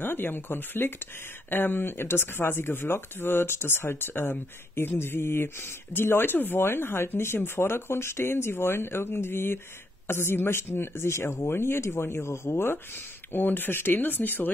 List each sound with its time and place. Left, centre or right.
0.0 s speech: left